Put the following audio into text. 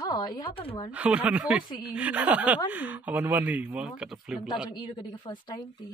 Oh, i haban wan. Haban wan. Haban wan ni. Haban wan ni mo kat film. Ta jong i ka di ka first time ti.